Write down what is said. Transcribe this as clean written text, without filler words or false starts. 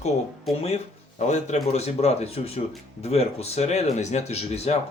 Помив, але треба розібрати цю всю дверку зсередини, зняти железяку.